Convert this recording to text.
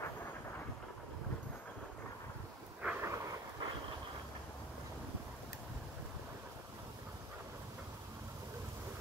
(no speech)